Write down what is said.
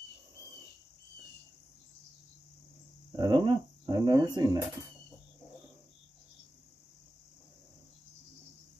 I don't know. I've never seen that.